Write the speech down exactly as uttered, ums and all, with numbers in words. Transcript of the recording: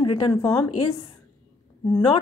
Written form is not.